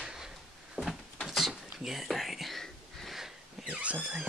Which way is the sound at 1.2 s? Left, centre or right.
Centre.